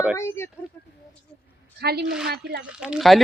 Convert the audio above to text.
खाली मग माती लागत. खाली.